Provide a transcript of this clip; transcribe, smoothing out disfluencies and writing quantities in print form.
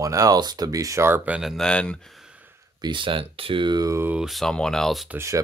Else to be sharpened and then be sent to someone else to ship.